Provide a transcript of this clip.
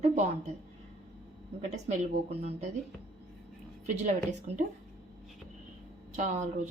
బాగుంటుంది, ఎందుకంటే స్మెల్ పోకుండా ఉంటుంది. ఫ్రిడ్జ్లో పెట్టేసుకుంటే చాలా రోజులు.